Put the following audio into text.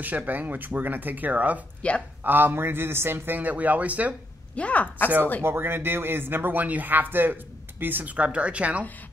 Shipping, which we're going to take care of. Yep. We're going to do the same thing that we always do. Yeah, absolutely. So what we're going to do is, number one, you have to be subscribed to our channel.